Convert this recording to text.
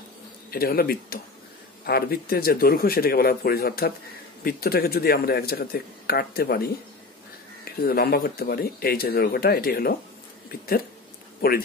এটা হলো বৃত্ত। আর বৃত্তের যে দৈর্ঘ্য সেটাকে বলা হয় পরিধি। অর্থাৎ বৃত্তটাকে যদি আমরা এক জায়গাতে কাটতে পারি, যদি লম্বা করতে পারি, এই যে দৈর্ঘ্যটা, এটি হলো বৃত্তের পরিধি।